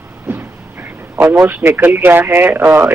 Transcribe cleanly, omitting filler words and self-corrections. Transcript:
Almost निकल गया है।